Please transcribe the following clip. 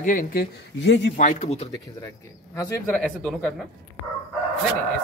गया इनके। ये जी वाइट कबूतर देखें जरा इनके। हाँ ज़ुहैब जरा ऐसे दोनों करना, नहीं।